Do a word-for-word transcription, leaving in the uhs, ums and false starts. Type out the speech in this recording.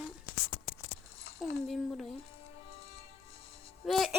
on bin buraya. Ve.